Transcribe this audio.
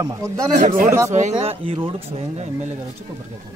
ఈ రోడ్డుకు స్వయంగా ఎమ్మెల్యే గారు వచ్చి కొబ్బరికాయ.